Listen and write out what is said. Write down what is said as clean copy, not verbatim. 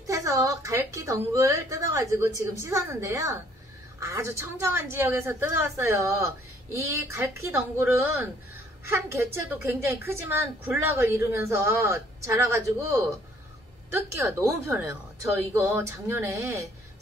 해서 갈퀴 덩굴 뜯어가지고 지금 씻었는데요. 아주 청정한 지역에서 뜯어왔어요. 이 갈퀴 덩굴은 한 개체도 굉장히 크지만 군락을 이루면서 자라가지고 뜯기가 너무 편해요. 저 이거 작년에